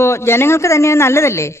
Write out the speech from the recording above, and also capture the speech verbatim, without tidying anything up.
ജനങ്ങൾക്ക് തന്നെ നല്ലതല്ലേ?